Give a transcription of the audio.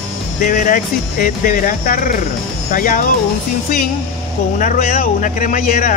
Deberá estar tallado un sinfín con una rueda o una cremallera.